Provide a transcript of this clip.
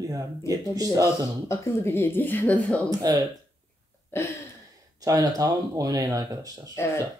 Yani. 70 zaten olur. Akıllı bir 7 ile neden olmaz. Evet. Chinatown oynayın arkadaşlar. Evet. Güzel.